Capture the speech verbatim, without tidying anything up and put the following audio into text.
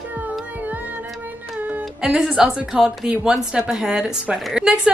And this is also called the One Step Ahead sweater. Next up,